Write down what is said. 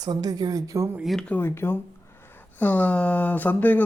சந்திக்க வைக்கும், ஈர்க்க வைக்கும். சந்தேக.